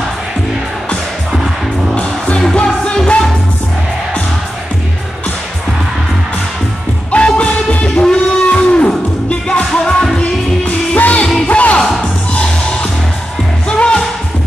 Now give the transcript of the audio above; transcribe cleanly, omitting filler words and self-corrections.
Say what, say what? Oh, baby, you got what I need. Say what? Say what?